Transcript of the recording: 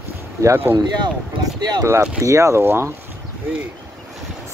Ya con plateado, plateado. Plateado, ¿ah? Sí.